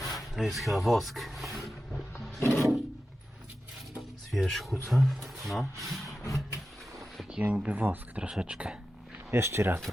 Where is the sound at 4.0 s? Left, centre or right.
Centre.